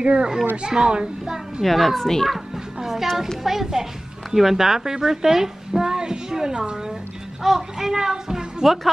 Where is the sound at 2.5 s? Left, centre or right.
Centre.